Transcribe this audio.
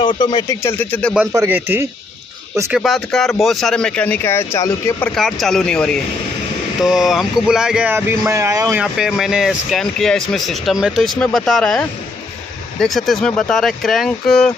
Automatic चलते चलते बंद पड़ गई थी। उसके बाद कार बहुत सारे मैकेनिक आए, चालू किए, पर कार चालू नहीं हो रही है। तो हमको बुलाया गया। अभी मैं आया हूँ यहाँ पे, मैंने स्कैन किया इसमें सिस्टम में, तो इसमें बता रहा है, देख सकते हैं इसमें बता रहा है क्रैंक।